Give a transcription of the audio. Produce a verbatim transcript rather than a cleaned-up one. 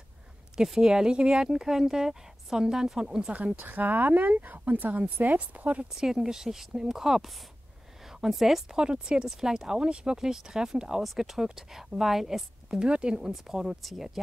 gefährlich werden könnte, sondern von unseren Dramen, unseren selbstproduzierten Geschichten im Kopf. Und selbstproduziert ist vielleicht auch nicht wirklich treffend ausgedrückt, weil es wird in uns produziert. Ja?